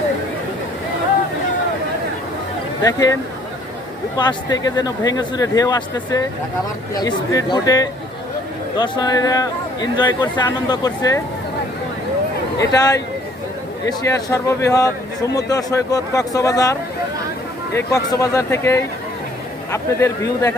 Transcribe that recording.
দেখেন উপাস থেকে যেন ভেঙে চুরে ঢেউ আসতেছে। স্পিড বোটে দর্শনার্থীরা এনজয় করছে, আনন্দ করছে। এটাই এশিয়ার সর্ববৃহৎ সমুদ্র সৈকত কক্সবাজার। এই কক্সবাজার থেকেই আপনাদের ভিউ দেখা।